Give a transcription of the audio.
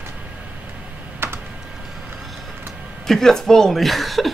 Пипец полный.